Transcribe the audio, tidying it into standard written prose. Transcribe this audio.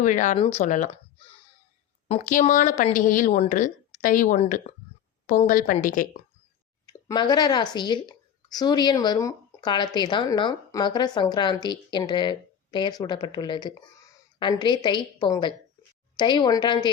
திருவிழான்னு சொல்லலாம். முக்கியமான பண்டிகையில் ஒன்று தை 1 பொங்கல் பண்டிகை. மகர ராசியில் சூரியன் வரும் காலத்தை தான் நாம் மகர சங்கராந்தி என்ற பெயர் சூடப்பட்டுள்ளது. அன்றே தை பொங்கல். தை 1ஆம்.